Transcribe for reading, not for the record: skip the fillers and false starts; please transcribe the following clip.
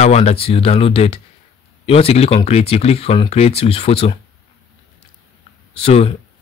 One that you downloaded. You want to click on create, you click on create with photo. So.